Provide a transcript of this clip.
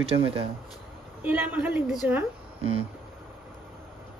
दुइटामा त। यसलाई माखा लेख्दैछु।